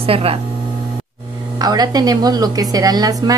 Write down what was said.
Cerrado. Ahora tenemos lo que serán las manos.